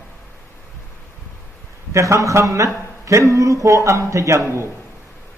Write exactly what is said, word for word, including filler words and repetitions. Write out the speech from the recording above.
Te xam-xam nag kenn mënu koo am te jàngoo.